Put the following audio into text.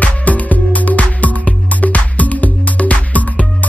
(no speech)